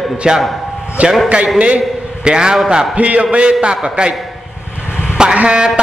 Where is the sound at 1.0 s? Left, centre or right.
Right.